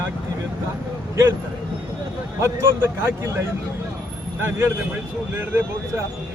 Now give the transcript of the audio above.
ಹಾಕ್ತೀವಿ ಅಂತ ಹೇಳ್ತಾರೆ. ಮತ್ತೊಂದಕ್ಕೆ ಹಾಕಿಲ್ಲ ಇನ್ನು. ನಾನು ಹೇಳಿದೆ, ಮೈಸೂರಲ್ಲಿ ಹೇಳಿದೆ, ಬಹುಶಃ.